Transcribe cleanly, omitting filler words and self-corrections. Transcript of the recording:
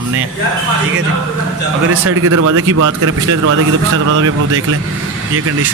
है, ठीक है जी। अगर इस साइड के दरवाजे की बात करें, पिछले दरवाजे की, तो पिछला दरवाज़ा भी आप लोग देख लें, ये कंडीशन।